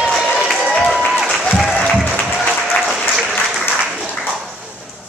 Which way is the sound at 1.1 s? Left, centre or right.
Centre.